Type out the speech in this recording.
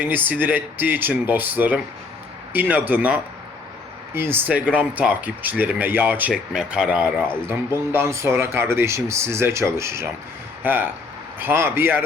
Beni sinir ettiği için dostlarım, inadına Instagram takipçilerime yağ çekme kararı aldım. Bundan sonra kardeşim size çalışacağım. Ha bir yerde.